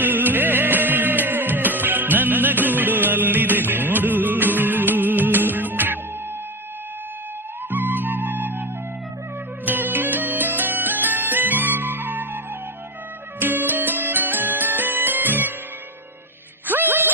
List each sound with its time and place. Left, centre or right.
0.0 s music: right
7.7 s music: right
9.6 s music: right
13.4 s music: right
16.6 s music: right